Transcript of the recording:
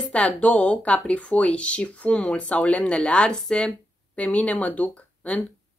Acestea două, caprifoi și fumul sau lemnele arse, pe mine mă duc în